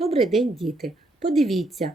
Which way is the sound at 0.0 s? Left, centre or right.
Centre.